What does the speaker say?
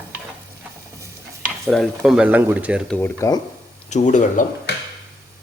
ഒരല്പം വെള്ളം കൂടി ചേർത്ത് കൊടുക്കാം, ചൂടുവെള്ളം.